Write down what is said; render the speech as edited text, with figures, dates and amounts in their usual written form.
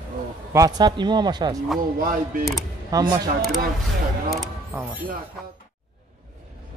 WhatsApp, имо ҳамаш ҳаст. Имо, Viber, Ҳамаш. Instagram, Instagram. Ҳамаш.